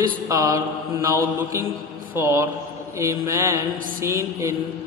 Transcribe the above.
Police are now looking for a man seen in